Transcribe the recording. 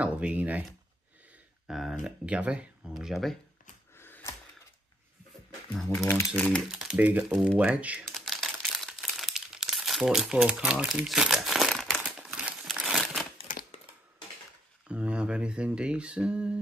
Scalvini and Gavi, or Javi. Now we'll go on to the big wedge. 44 cards into there. Do we have anything decent?